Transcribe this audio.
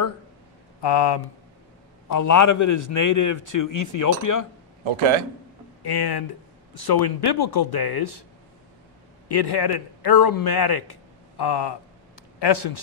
A lot of it is native to Ethiopia. Okay. And so in biblical days, it had an aromatic essence.